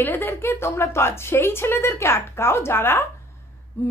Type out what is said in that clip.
ছেলেদেরকে তোমরা সেই ছেলেদেরকে আটকাও যারা।